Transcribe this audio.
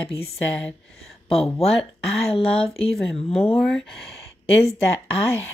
Abby said. But what I love even more is that I